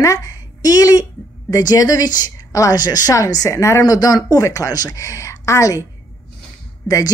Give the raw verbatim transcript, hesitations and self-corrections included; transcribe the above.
Ili da Đedović laže. Šalim se, naravno da on uvek laže. Ali da